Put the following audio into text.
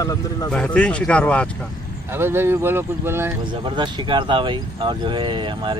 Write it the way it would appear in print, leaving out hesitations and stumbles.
बेहतरीन शिकार हुआ आज का। अबे भाई भी बोलो, कुछ बोलना है। वो ज़बरदस्त शिकार था भाई। और जो है हमारे।